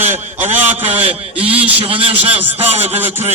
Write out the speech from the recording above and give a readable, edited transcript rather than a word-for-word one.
Авакови і інші, вони вже здали були Крим.